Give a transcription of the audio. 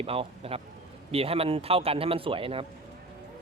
เอานะครับ บีบให้มันเท่ากันให้มันสวยนะครับ